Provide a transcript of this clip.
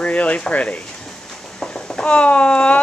Really pretty. Aw,